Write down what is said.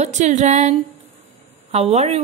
Children, how are you?